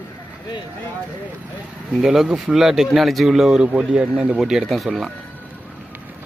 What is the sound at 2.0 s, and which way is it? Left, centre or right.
Speech, centre.